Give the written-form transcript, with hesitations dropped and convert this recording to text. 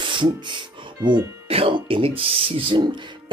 Fruits will come in its season.